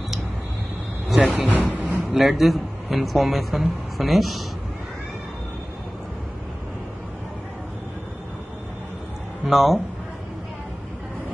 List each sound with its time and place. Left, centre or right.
1.0 s speech: centre
1.5 s speech: right
2.0 s a man's voice: centre
9.5 s speech: centre